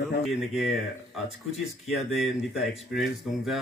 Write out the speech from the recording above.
Indake A·chikkuchi skiade indita experience dongja.